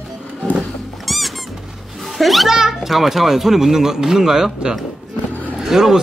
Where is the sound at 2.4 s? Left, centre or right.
Centre.